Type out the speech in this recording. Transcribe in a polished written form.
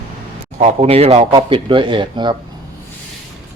ขอบพวกนี้เราก็ปิดด้วยเอทนะครับ